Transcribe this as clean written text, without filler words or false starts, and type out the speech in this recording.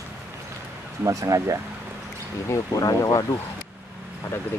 Cuman sengaja. Ini ukurannya waduh, ada gede.